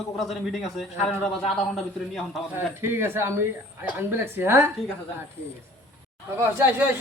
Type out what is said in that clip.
কোকরাঝাড়ে meeting আছে, 9:30 বাজে, আধা ঘন্টার ভিতরে নিয়ে এখন। হ্যাঁ, ঠিক আছে, আমি আনবে লাগছি। হ্যাঁ। ঠিক আছে, যান। হ্যাঁ, ঠিক আছে বাবা, আসো আসো।